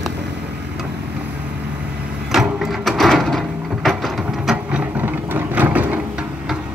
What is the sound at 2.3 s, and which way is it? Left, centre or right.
Printer, centre.